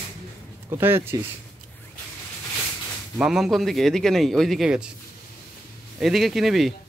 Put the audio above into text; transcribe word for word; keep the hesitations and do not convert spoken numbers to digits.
কোথায় যাচ্ছিস? মাম্মাম কোন দিকে? এদিকে নেই, ওইদিকে গেছে। এদিকে কি নিবি?